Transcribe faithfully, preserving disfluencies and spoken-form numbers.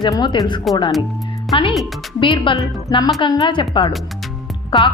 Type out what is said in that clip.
నిజమో తెలుసుకోవడానికి అని బీర్బల్ నమ్మకంగా చెప్పాడు.